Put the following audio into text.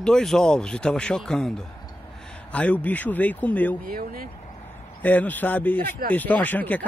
Dois ovos e estava chocando. Aí o bicho veio e comeu. Comeu, né? É, não sabe, eles estão achando que é.